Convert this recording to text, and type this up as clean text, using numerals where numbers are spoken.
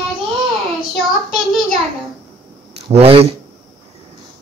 अरे शॉप पे नहीं जाना। Why?